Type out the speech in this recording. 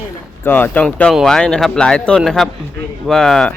ก็จ้องจ้องไว้นะครับ หลายต้นนะครับว่า